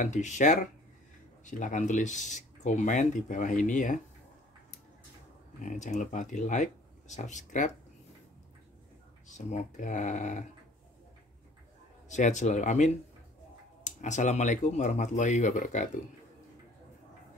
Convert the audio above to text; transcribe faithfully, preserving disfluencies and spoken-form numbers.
Di share, silakan tulis komen di bawah ini ya. Nah, jangan lupa di like, subscribe. Semoga sehat selalu. Amin. Assalamualaikum warahmatullahi wabarakatuh.